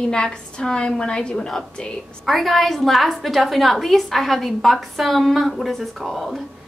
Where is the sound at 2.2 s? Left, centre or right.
Centre.